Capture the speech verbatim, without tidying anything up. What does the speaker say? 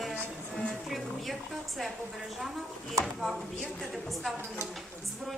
Три об'єкти – це по Бережанах і два об'єкти, де поставлено зворотні.